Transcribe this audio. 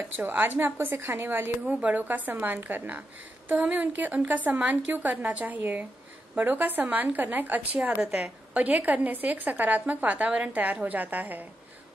बच्चों, आज मैं आपको सिखाने वाली हूँ बड़ों का सम्मान करना। तो हमें उनका सम्मान क्यों करना चाहिए? बड़ों का सम्मान करना एक अच्छी आदत है और ये करने से एक सकारात्मक वातावरण तैयार हो जाता है।